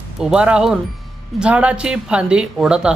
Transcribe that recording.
उभा राहून झाडाची फांदी ओढत.